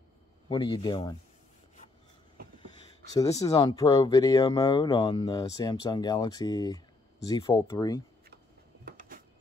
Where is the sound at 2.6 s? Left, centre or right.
Centre.